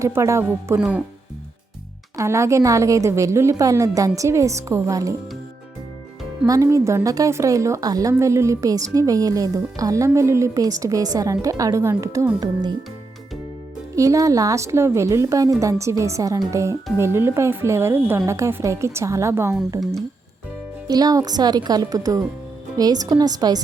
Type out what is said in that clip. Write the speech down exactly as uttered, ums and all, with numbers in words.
సరిపడా ఉప్పును, అలాగే నాలుగైదు వెల్లుల్లిపాయలను దంచి వేసుకోవాలి. మనం ఈ దొండకాయ ఫ్రైలో అల్లం వెల్లుల్లి పేస్ట్ని వేయలేదు. అల్లం వెల్లుల్లి పేస్ట్ వేశారంటే అడుగంటుతూ ఉంటుంది. ఇలా లాస్ట్లో వెల్లుల్లిపాయని దంచి వేశారంటే వెల్లుల్లిపాయ ఫ్లేవర్ దొండకాయ ఫ్రైకి చాలా బాగుంటుంది. ఇలా ఒకసారి కలుపుతూ వేసుకున్న స్పైసెస్.